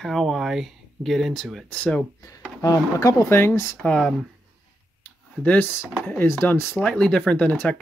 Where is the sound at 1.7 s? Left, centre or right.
Centre.